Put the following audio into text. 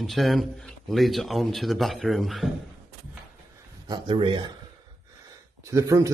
In turn leads on to the bathroom at the rear. To the front of